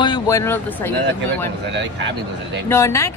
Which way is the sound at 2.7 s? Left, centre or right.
Centre.